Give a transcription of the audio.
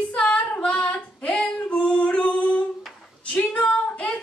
Izar bat helburu, txino.